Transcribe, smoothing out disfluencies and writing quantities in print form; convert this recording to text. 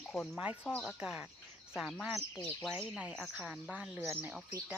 คลไม้ฟอกอากาศ สามารถปลูกไว้ในอาคารบ้านเรือนในออฟฟิศได้